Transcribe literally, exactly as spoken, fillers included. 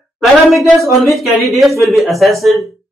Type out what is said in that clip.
Parameters on which candidates will be assessed.